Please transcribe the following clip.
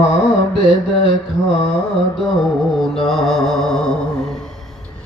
দেখা দাও না।